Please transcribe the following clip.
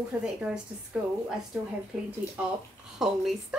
Daughter that goes to school, I still have plenty of holy stuff.